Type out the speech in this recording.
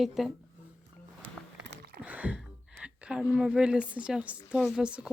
Gerçekten karnıma böyle sıcak su torbası.